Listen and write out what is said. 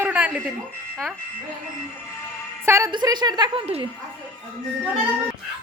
करून आणले त्यांनी. हा सारा, दुसरे शर्ट दाखव ना तुझे.